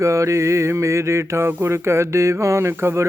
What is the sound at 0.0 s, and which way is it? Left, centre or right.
Speech, right.